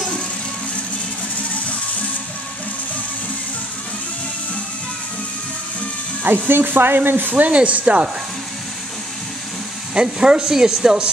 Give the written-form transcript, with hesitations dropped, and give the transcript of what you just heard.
I think Fireman Flynn is stuck. And Percy is still